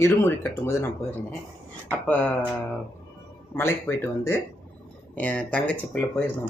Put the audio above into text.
இருமுடி கட்டும்போது நான் போயிருந்தேன். அப்போ மலைக்கு போயிட்டு வந்து என் தங்கச்சி பிள்ளை போயிருந்தான்.